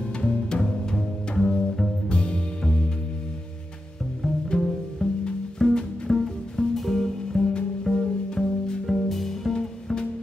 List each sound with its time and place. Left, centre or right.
0.2 s music: left
0.9 s double bass: centre
2.0 s music: left
4.6 s pizzicato: centre
5.6 s music: centre